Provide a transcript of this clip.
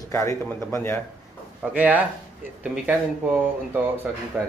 Sekali teman-teman ya. Oke ya, demikian info untuk sliding bar.